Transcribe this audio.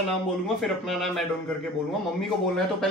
नाम बोलूंगा, फिर अपना नाम ऐड ऑन करके बोलूंगा। मम्मी को बोलना है तो पहले।